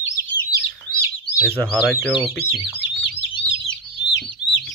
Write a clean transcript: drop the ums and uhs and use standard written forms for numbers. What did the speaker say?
Tady se hádajte o pití.